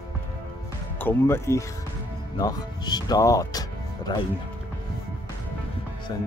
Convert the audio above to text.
Komme ich nach Staad rein. Das ist ein